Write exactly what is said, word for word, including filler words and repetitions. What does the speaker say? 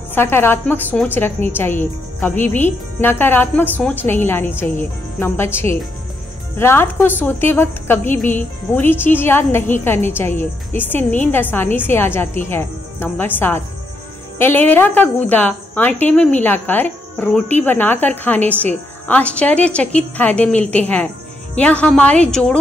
सकारात्मक सोच रखनी चाहिए, कभी भी नकारात्मक सोच नहीं लानी चाहिए। नंबर छः, रात को सोते वक्त कभी भी बुरी चीज याद नहीं करनी चाहिए, इससे नींद आसानी से आ जाती है। नंबर सात, एलोवेरा का गूदा आटे में मिलाकर रोटी बनाकर खाने से आश्चर्यचकित फायदे मिलते हैं। यह हमारे जोड़ों।